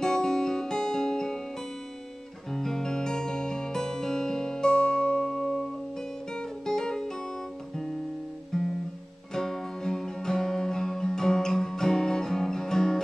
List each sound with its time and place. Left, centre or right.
0.0 s music: centre
2.5 s music: centre
5.3 s music: centre
8.5 s guitar: centre
9.3 s music: centre